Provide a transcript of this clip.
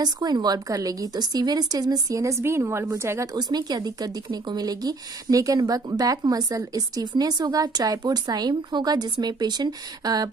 को इन्वॉल्व कर लेगी। तो सीवियर स्टेज में सीएनएस भी इन्वॉल्व हो जाएगा, तो उसमें क्या दिक्कत दिखने को मिलेगी, neck and back muscle stiffness होगा, ट्राइपोड साइन होगा जिसमें पेशेंट